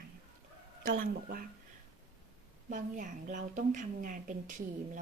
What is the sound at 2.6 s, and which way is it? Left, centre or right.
A woman's voice, right.